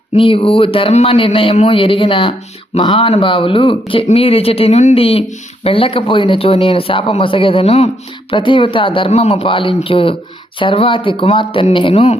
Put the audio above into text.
నీవు ధర్మ నిర్ణయము ఎరిగిన మహానుభావులు, మీరిచటి నుండి వెళ్ళకపోయినచో నేను శాపమొసగెదను. ప్రతివ్రత ధర్మము పాలించు సర్వాతి కుమార్తెను నేను.